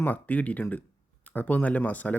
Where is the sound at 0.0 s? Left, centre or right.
Left.